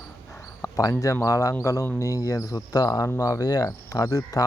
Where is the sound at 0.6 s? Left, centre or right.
Left.